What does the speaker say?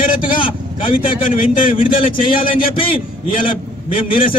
షరతుగా కవితక్కను వెంటనే విడుదల చేయాలని చెప్పి ఇవాళ మేము నిరసన.